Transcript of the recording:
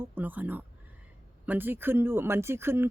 เนาะค่ะเนาะ มันสิขึ้น